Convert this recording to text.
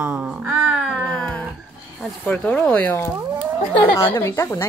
あ。マジこれ取ろうよ。あ、でも痛くない。